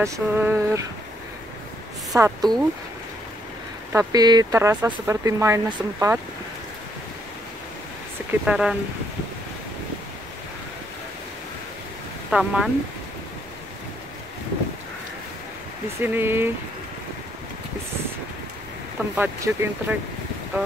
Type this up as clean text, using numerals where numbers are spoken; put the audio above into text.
Bachelor 1, tapi terasa seperti minus 4 sekitaran taman. Di sini tempat jogging track.